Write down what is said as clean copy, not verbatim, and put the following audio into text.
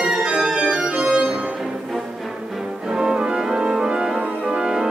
(no speech)